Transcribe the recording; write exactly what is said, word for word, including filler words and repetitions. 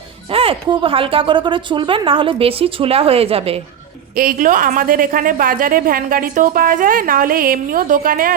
হ্যাঁ, খুব হালকা করে করে ছুলবেন, না হলে বেশি ছুলা হয়ে যাবে। এইগুলো আমাদের এখানে বাজারে ভ্যান গাড়িতেও পাওয়া যায়, না হলে এমনিও দোকানে।